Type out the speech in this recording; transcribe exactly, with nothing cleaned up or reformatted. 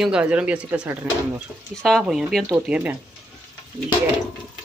गाजरां भी असी पे सटने अंदर, ये साफ होइयां पियां, धोतियां पियां। ये।